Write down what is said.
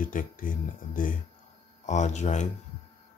Detecting the hard drive.